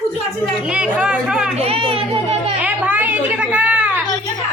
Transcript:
নে, খাওয়া খাওয়া। এ ভাই, এদিকে তাকা।